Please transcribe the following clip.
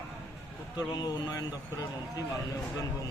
উত্তরবঙ্গ উন্নয়ন দপ্তরের মন্ত্রী মাননীয় উদয়ন।